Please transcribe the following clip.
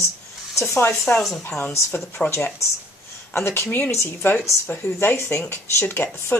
to £5,000 for the projects, and the community votes for who they think should get the funding.